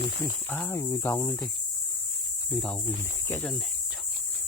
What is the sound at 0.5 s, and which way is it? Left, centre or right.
Speech, centre.